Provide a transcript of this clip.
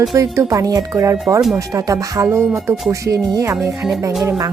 অল্প একটু পানি অ্যাড করার পর মশলাটা ভালো মতো কষিয়ে নিয়ে আমি এখানে ব্যাঙের মাংস।